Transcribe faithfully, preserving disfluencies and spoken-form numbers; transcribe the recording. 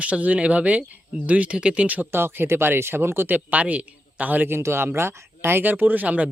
যদি এভাবে দুই থেকে তিন সপ্তাহ খেতে পারি, সেবন করতে পারি, তাহলে কিন্তু আমরা টাইগার পুরুষ আমরা।